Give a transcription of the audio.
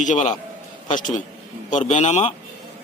नीचे वाला फर्स्ट में, और बैनामा।